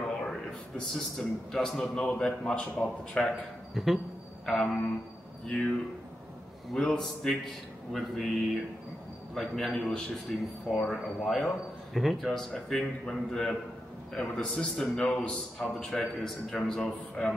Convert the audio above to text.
Or if the system does not know that much about the track, you will stick with the manual shifting for a while, because I think when the system knows how the track is in terms of